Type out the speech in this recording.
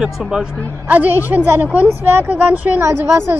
Jetzt zum Beispiel? Also ich finde seine Kunstwerke ganz schön, also was er